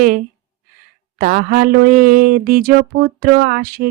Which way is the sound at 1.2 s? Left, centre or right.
Right.